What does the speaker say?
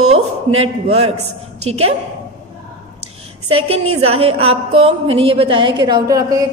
Of networks, ठीक है। Secondly, ज़ाहिर आपको मैंने ये बताया कि राउटर आपका।